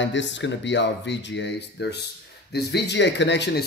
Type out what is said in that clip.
This is going to be our VGAs. There's this VGA connection is